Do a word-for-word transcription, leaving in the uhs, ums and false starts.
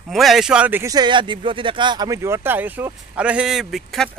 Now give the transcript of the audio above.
মই আহিছোঁ আৰু দেখিছে এয়া দীপজ্যোতি ডেকা, আমি দুয়োটা আহিছোঁ আৰু সেই বিখ্যাত।